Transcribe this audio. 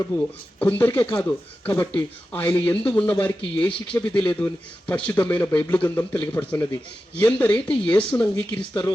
ప్రభువు కొందరికే కాదు. కాబట్టి ఆయన యందు ఉన్న వారికి ఏ శిక్ష విధి లేదు అని పరిశుద్ధమైన బైబిల్ గ్రంథం తెలియపడుతున్నది. ఎందరైతే యేసును అంగీకరిస్తారో.